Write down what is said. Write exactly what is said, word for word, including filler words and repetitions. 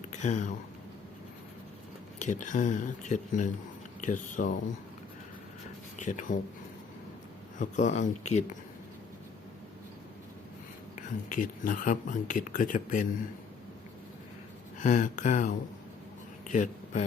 เก้า เจ็ดห้าเจ็ดหนึ่งเจ็ดสอง เจ็ดหก แล้วก็อังกฤษ อังกฤษนะครับ อังกฤษก็จะเป็น ห้าเก้า เจ็ดแป